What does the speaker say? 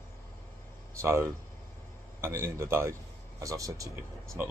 So, and at the end of the day, as I've said to you, it's not